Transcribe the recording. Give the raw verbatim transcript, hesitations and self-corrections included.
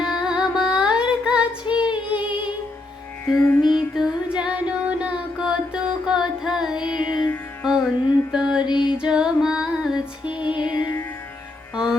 আমার কাছে। তুমি তো জানো না কত কথাই অন্তরে জমা আছে।